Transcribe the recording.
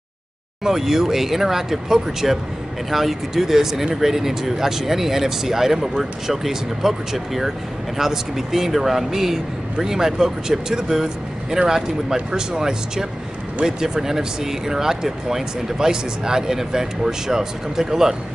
Demo you a interactive poker chip and how you could do this and integrate it into actually any NFC item, but we're showcasing a poker chip here and how this can be themed around me bringing my poker chip to the booth, interacting with my personalized chip with different NFC interactive points and devices at an event or show. So come take a look.